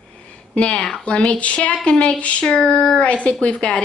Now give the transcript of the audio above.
Now, let me check and make sure. I think we've got